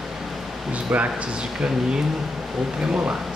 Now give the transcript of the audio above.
Os brackets de canino ou premolares.